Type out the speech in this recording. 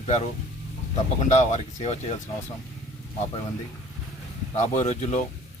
చెప్పారు. తప్పకుండా వారికి సేవ చేయాల్సిన అవసరం మాపై ఉంది. రాబోయే రోజుల్లో.